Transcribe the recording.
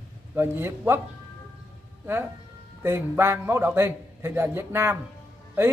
Rồi Việt quốc đó, tiền bang máu đầu tiên thì là Việt Nam. Ý.